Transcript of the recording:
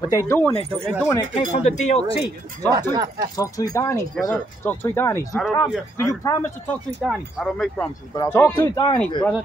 But they're doing it. They're doing it. It came from the DOT. Talk to Ydanis, brother. Talk to Ydanis. Do you promise to talk to Ydanis? I don't make promises, but I'll talk to Ydanis, brother.